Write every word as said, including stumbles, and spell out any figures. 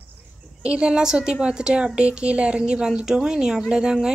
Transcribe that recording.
இதெல்லாம் சுற்றி பார்த்துட்டு அப்படியே கீழே இறங்கி வந்துட்டோம். இனி அவ்வளோதாங்க.